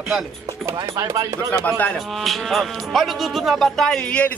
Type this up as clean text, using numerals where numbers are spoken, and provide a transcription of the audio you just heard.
Batalha. Vai, vai, vai. Outra batalha. Olha o Dudu na batalha e ele.